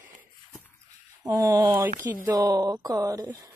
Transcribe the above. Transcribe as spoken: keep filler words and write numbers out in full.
Ai, que dó, cara.